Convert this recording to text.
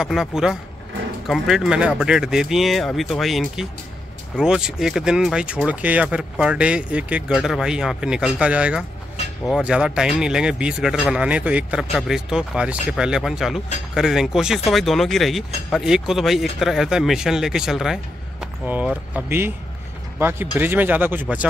अपना पूरा कंप्लीट मैंने अपडेट दे दिए हैं। अभी तो भाई इनकी रोज़ एक दिन भाई छोड़ के या फिर पर डे एक एक गर्डर भाई यहाँ पे निकलता जाएगा और ज़्यादा टाइम नहीं लेंगे। 20 गर्डर बनाने तो एक तरफ का ब्रिज तो बारिश के पहले अपन चालू कर देंगे। कोशिश तो भाई दोनों की रहेगी, पर एक को तो भाई एक तरह ऐसा मिशन लेके चल रहा है। और अभी बाकी ब्रिज में ज़्यादा कुछ बचा।